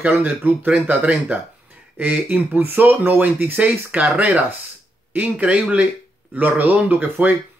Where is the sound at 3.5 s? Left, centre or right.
Right.